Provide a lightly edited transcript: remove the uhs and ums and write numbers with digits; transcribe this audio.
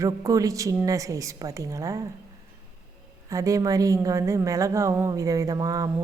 Broccoli சின்ன size பார்த்தீங்களா? அதே மாதிரி இங்கே வந்து மிளகாவும் விதவிதமாக.